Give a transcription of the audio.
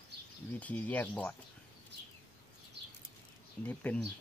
วิธีแยกบอร์ด นี่เป็น